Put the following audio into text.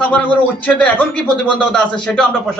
স্থাপনাগুলো উচ্ছেদে এখন কি প্রতিবন্ধকতা আছে সেটাও আমরা।